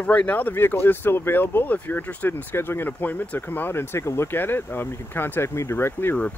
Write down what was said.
Right now, the vehicle is still available. If you're interested in scheduling an appointment to come out and take a look at it, you can contact me directly or